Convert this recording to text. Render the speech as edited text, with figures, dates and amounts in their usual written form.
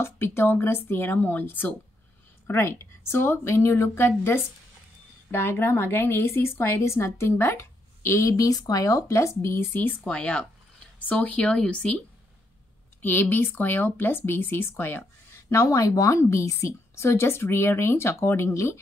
Pythagoras theorem also. Right. So when you look at this diagram again, AC square is nothing but AB square plus BC square. So here you see AB square plus BC square. Now I want BC. So just rearrange accordingly.